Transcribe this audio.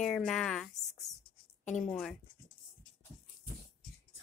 Masks anymore.